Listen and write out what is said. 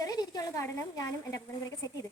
ചെറിയ രീതിക്കുള്ള ഗാർഡനും ഞാനും എന്റെ അപ്പനും കൂടെയൊക്കെ സെറ്റ് ചെയ്ത്.